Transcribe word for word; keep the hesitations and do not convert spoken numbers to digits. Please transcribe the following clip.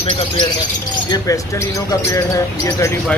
का पेड़ है। ये पेस्टलिनो का पेड़ है, ये थर्टी फाइव।